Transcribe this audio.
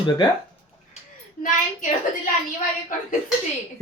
ಬೇಕಾ? ನಾ ಏನ್ ಕೇಳೋದಿಲ್ಲ, ನೀವಾಗೆ ಕೊಡಿಸ್ರಿ.